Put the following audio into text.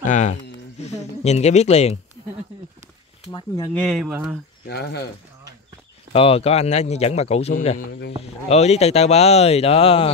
À, nhìn cái biết liền. Mắt nhà nghề mà. Rồi có anh đó dẫn bà cụ xuống rồi. Ôi đi từ từ bà ơi, đó.